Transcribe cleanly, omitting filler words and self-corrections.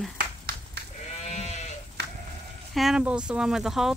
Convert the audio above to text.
Hannibal's the one with the halter.